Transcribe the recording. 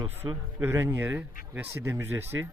Bürosu, öğren yeri ve Side Müzesi.